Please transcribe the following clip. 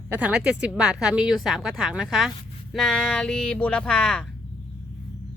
กระถางละ70 บาทค่ะ มีอยู่3กระถางนะคะ นาลีบูรพา